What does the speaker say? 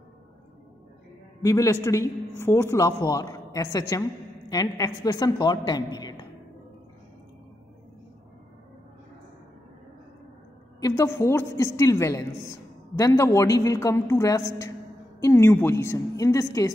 We will study force law for SHM and expression for time period. If the force is still balanced, then the body will come to rest in new position. In this case,